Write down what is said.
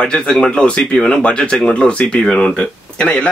Budget செக்மெண்ட்ல ஒரு CPU வேணும், budget செக்மெண்ட்ல ஒரு சிபியூ வேணும்ட்டு. ஏன்னா எல்லா